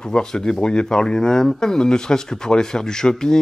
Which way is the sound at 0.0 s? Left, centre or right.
Centre.